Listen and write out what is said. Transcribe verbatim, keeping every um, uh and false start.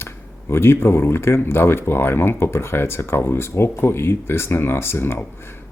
Водій праворульки давить по гальмам, поперхається кавою з ОККО і тисне на сигнал.